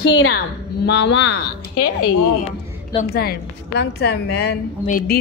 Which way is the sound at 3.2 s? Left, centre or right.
Left.